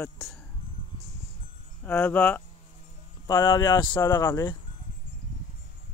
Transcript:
Evet. Araba bayağı bir aşağıda kalıyor.